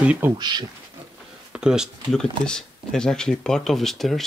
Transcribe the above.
Oh shit. Because look at this. There's actually part of the stairs.